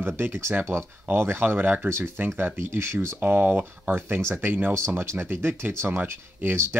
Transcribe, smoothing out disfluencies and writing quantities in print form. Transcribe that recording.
The big example of all the Hollywood actors who think that the issues all are things that they know so much and that they dictate so much is